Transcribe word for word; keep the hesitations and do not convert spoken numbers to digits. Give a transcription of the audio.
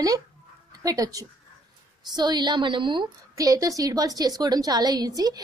పెట్టొచ్చు. సో ఇలా మనము క్లేతో సీడ్ బాల్స్ చేసుకోవడం చాలా ఈజీ.